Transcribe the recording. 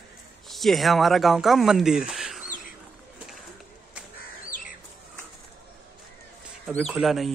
ये है हमारा गांव का मंदिर, अभी खुला नहीं।